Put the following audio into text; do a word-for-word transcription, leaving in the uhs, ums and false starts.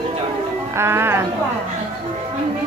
อ่า